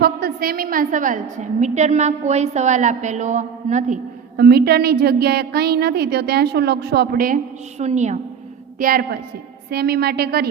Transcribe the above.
ફક્ત સેમીમાં સવાલ છે, મીટરમાં કોઈ સવાલ આપેલો નથી. તો મીટરની જગ્યાએ કંઈ નથી, તો ત્યાં શું લખશું આપણે? શૂન્ય. ત્યાર પછી સેમી માટે કરીએ.